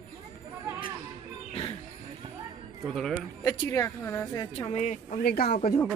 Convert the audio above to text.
কত টাকা? चिड़ियाखाना से अच्छा मैं अपने गांव का झोपड़ा।